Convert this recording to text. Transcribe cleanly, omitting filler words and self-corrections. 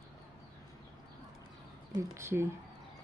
2.